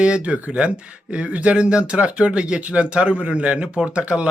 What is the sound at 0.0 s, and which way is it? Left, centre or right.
Speech, right.